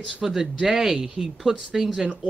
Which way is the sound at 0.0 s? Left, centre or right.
Centre.